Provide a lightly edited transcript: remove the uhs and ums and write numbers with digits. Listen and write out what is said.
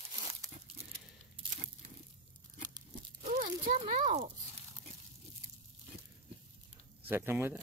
Ooh, and something else. Does that come with it?